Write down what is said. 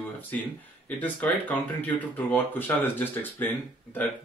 have seen, it is quite counterintuitive to what Khushaal has just explained, that